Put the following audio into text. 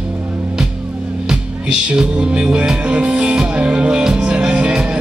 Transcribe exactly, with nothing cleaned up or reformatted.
He showed me where the fire was and I had.